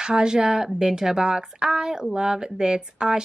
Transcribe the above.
Kaja Bento Box. I love this.